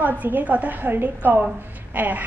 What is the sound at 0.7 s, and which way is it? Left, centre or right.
A woman's voice, right.